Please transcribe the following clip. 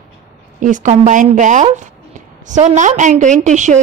It's combined well. So now I'm going to show